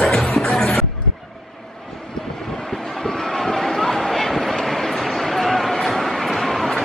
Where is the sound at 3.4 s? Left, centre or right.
Centre.